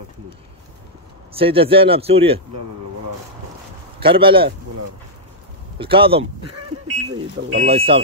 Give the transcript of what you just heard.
سيدة زينب سوريا. لا لا لا ولا. كربلاء. ولا. الكاظم. الله يسامحك.